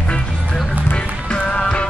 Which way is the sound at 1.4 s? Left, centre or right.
Left.